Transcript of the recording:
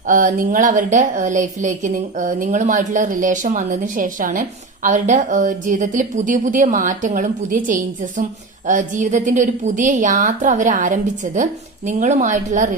നിങ്ങൾ അവരുടെ ലൈഫിലേക്ക് നിങ്ങളുമായിട്ടുള്ള റിലേഷൻ വന്നതിന് ശേഷമാണ് അവരുടെ ജീവിതത്തിൽ പുതിയ പുതിയ മാറ്റങ്ങളും പുതിയ ചേഞ്ചസും ജീവിതത്തിന്റെ ഒരു പുതിയ യാത്ര അവർ ആരംഭിച്ചത് നിങ്ങളുമായിട്ടുള്ള.